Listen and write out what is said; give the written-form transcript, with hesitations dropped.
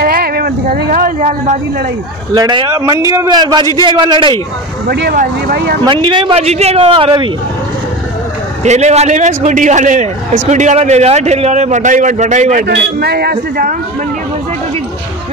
मैं दिखा देगा यहाँ बाजी लड़ाई। लड़ाई मंडी में भी बाजी थी एक बार लड़ाई। बढ़िया बाजी भाई। मंडी में भी बाजी थी एक बार अभी। ठेले वाले में, स्कूटी वाले में, स्कूटी वाला ले जाओ, ठेले वाले बटाई बट बटाई बट। मैं यहाँ से जा रहा हूँ मंडी से क्योंकि।